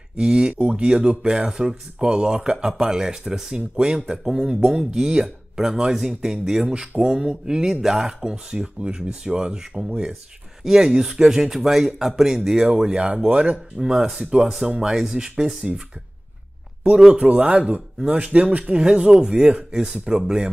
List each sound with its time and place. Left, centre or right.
0.2 s speech: centre
0.9 s speech: centre
8.5 s speech: centre
12.8 s speech: right
17.1 s speech: right